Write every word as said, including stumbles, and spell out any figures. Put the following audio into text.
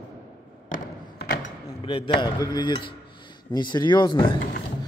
Блять, да, выглядит несерьезно.